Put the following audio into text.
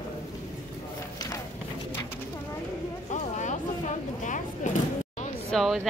Oh, I also found the basket. So.